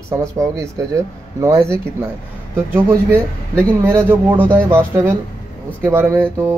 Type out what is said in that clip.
समझ पाओगे इसका जो नॉइज़ है कितना है। तो जो कुछ भी है, लेकिन मेरा जो बोर्ड होता है बास्टेबल, उसके बारे में तो।